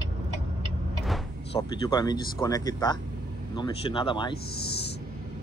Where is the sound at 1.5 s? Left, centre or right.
Centre.